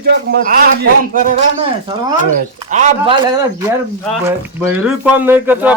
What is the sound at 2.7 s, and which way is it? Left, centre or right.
Speech, right.